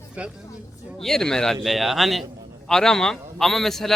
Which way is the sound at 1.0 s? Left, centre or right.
Centre.